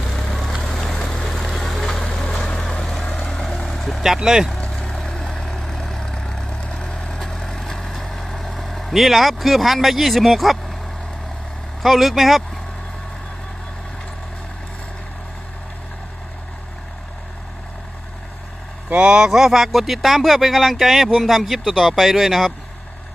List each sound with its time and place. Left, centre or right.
0.0 s vehicle: centre
0.6 s boat: centre
1.1 s vehicle: centre
2.0 s vehicle: left; by 4.0 s centre
4.0 s speech: centre
4.7 s vehicle: left; by 10.6 s centre
11.8 s speech: centre
18.9 s speech: centre